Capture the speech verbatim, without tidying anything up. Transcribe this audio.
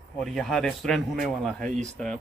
और यहाँ रेस्टोरेंट होने वाला है इस तरफ।